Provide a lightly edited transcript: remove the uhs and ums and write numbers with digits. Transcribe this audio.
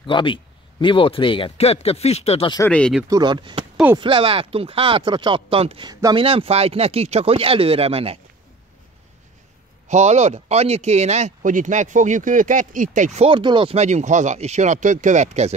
Gabi, mi volt régen? Köp-köp, füstölt a sörényük, tudod? Puff, levágtunk, hátra csattant, de ami nem fájt nekik, csak hogy előre menet. Hallod? Annyi kéne, hogy itt megfogjuk őket, itt egy fordulót, megyünk haza, és jön a következő.